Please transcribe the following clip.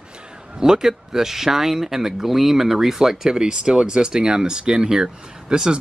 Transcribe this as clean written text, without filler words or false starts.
Look at the shine and the gleam and the reflectivity still existing on the skin here. This is